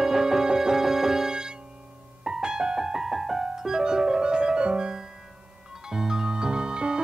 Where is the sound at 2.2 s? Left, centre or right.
Centre.